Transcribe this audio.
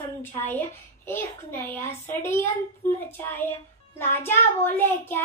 समझाया, एक नया षड्यंत्र रचाया। राजा बोले, क्या।